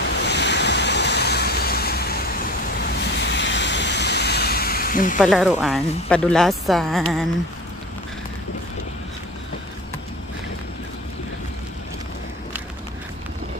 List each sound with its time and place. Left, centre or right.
0.2 s waves: left
2.8 s vehicle: left
5.2 s speech: centre